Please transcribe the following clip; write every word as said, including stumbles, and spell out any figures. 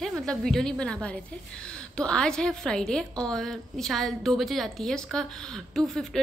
मतलब वीडियो नहीं बना पा रहे थे। तो आज है फ्राइडे और निशाल दो बजे जाती है, उसका टू फिफ्टी।